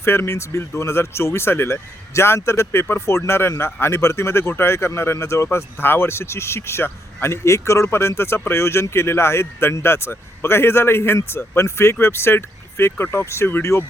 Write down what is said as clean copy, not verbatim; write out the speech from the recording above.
Fair means bill 2024 आलेलं आहे, ज्या अंतर्गत पेपर फोडणाऱ्यांना आणि भरतीमध्ये घोटाळे करणाऱ्यांना जवळपास 10 वर्षाची शिक्षा आणि 1 करोडपर्यंतचं प्रयोजन केलेलं आहे दंडाचं. बघा, हे झालं ह्यांचं. पण fake website, fake cut ऑफचे video.